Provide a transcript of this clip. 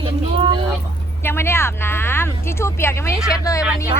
ยังไม่ได้อาบน้ำทิชชู่เปียกยังไม่ได้เช็ดเลยวันนี้